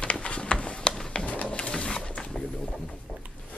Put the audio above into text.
Let me get it open.